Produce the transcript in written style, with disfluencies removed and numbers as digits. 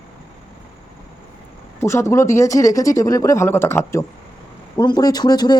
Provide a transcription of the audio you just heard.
প্রসাদগুলো দিয়েছি, রেখেছি টেবিলের উপরে, ভালো কথা খাচ্ছ, ওরম করে ছুঁড়ে ছুঁড়ে।